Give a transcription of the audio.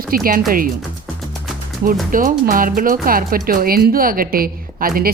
സൃഷ്ടിക്കാൻ കഴിയും. വുഡോ മാർബിളോ കാർപ്പറ്റോ എന്തു ആകട്ടെ, അതിന്റെ.